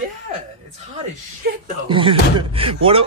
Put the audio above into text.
Yeah, it's hot as shit though. What?